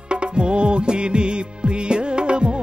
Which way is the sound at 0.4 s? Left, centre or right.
Right.